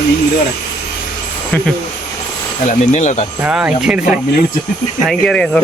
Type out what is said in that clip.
അല്ല, നിന്നെയല്ലേട്ടാ. ആ, എനിക്കറിയാം.